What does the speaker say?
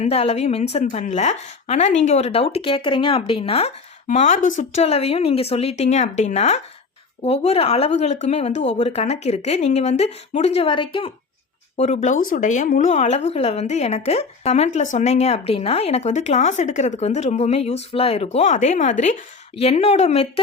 எந்த அளவையும் மென்ஷன் பண்ணல. ஆனால் நீங்கள் ஒரு டவுட் கேட்குறீங்க அப்படின்னா மார்பு சுற்றளவையும் நீங்கள் சொல்லிட்டீங்க அப்படின்னா ஒவ்வொரு அளவுகளுக்குமே வந்து ஒவ்வொரு கணக்கு இருக்குது. நீங்கள் வந்து முடிஞ்ச வரைக்கும் ஒரு ப்ளவுஸுடைய முழு அளவுகளை வந்து எனக்கு கமெண்ட்டில் சொன்னீங்க அப்படின்னா எனக்கு வந்து கிளாஸ் எடுக்கிறதுக்கு வந்து ரொம்பவுமே யூஸ்ஃபுல்லாக இருக்கும். அதே மாதிரி என்னோட மெத்தட்.